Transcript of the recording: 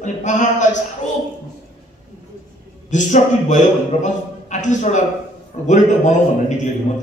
अनि पहाडलाई साह्रो डिस्ट्रक्टिभ भयो भनेर एटलिस्ट एउटा गोरेटो बनाऊ भनेर निक्लेको मात्रै।